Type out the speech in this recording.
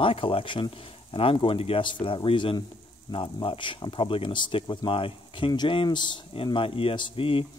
My collection, and I'm going to guess for that reason, not much. I'm probably going to stick with my King James and my ESV.